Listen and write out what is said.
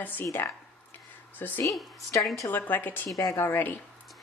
See that. So see, it's starting to look like a tea bag already.